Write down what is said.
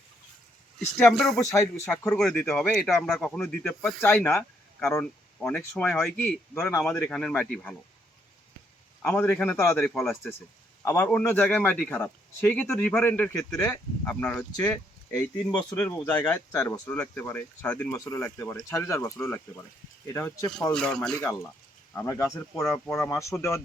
স্ট্যাম্পের উপর স্বাক্ষর করে দিতে হবে। এটা আমরা কখনো দিতে চাই না, কারণ অনেক সময় হয় কি, ধরেন আমাদের এখানের মাটি ভালো, আমাদের এখানে তাড়াতাড়ি ফল আসতেছে, আবার অন্য জায়গায় মাটি খারাপ, সেই ক্ষেত্রে রিফারেন্টের ক্ষেত্রে আপনার হচ্ছে এই 3 বছরের জায়গায় 4 বছরও লাগতে পারে, 3.5 বছরও লাগতে পারে, 4.5 বছরও লাগতে পারে। এটা হচ্ছে ফল দেওয়ার মালিক আল্লাহ। আমরা গাছের পরামর্শ দেওয়ার।